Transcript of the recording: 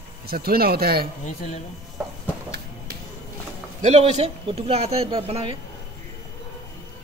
ऐसा थोड़ी ना होता है। यहीं से ले लो। ले लो वैसे, वो टुकड़ा आता है बना के।